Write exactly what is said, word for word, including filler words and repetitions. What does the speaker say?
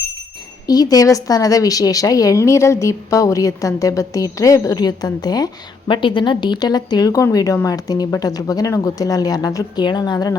ಈ ದೇವಸ್ಥಾನದ ವಿಶೇಷ ಎಳ್ನೀರಲ್ಲಿ ದೀಪ ಉರಿಯುತ್ತಂತೆ, ಬತ್ತಿ ಇಟ್ಟರೆ ಉರಿಯುತ್ತಂತೆ. ಬಟ್ ಇದನ್ನು ಡೀಟೇಲಾಗಿ ತಿಳ್ಕೊಂಡು ವೀಡಿಯೋ ಮಾಡ್ತೀನಿ. ಬಟ್ ಅದ್ರ ಬಗ್ಗೆ ನನಗೆ ಗೊತ್ತಿಲ್ಲ. ಅಲ್ಲಿ ಯಾರನ್ನಾದ್ರೂ ಕೇಳೋಣ ಅಂದರೆ.